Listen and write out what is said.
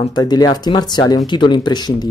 E delle arti marziali è un titolo imprescindibile.